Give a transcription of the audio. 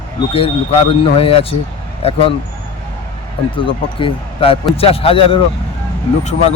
লোকের লোকারণ্য হয়ে আছে। এখন অন্ততপক্ষে প্রায় 50,000-এরও লোক সমাগম।